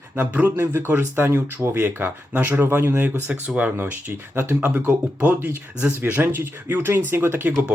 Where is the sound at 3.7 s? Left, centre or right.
Right.